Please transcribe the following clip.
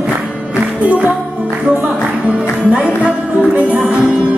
Nu poco trovato, una jurnata.